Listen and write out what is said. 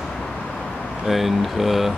And